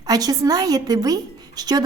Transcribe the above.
А чи знаєте ви, що